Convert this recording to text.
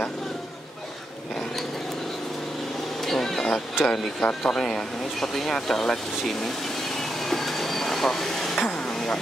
Ya. Tuh, nggak ada indikatornya ya. Ini sepertinya ada LED di sini. Kok nggak.